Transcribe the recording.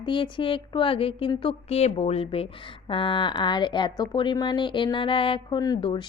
দিয়েছি একটু আগে, কিন্তু কে বলবে? আর এত পরিমাণে এনারা এখন।